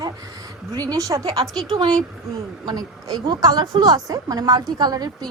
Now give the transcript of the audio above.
গ্রিনের সাথে আজকে একটু মানে মানে এগুলো কালারফুলও আছে, মানে মাল্টি কালারের।